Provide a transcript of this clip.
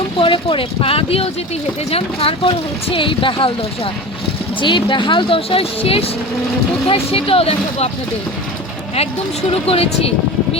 পরে পরে পা দিয়েও যদি হেঁটে যান, তারপরে হচ্ছে এই বেহাল দশা। যে বেহাল দশার শেষ কোথায় সেটাও দেখাবো আপনাদের। একদম শুরু করেছি।